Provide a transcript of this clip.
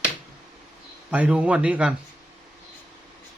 ไปดูงวดนี้กัน